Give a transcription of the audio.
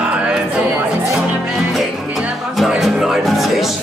In 99.